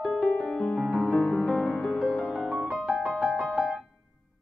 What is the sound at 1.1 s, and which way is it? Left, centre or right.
Music, left.